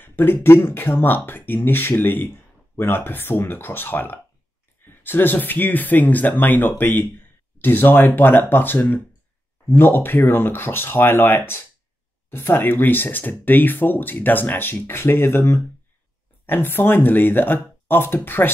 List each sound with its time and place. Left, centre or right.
0.0 s speech: left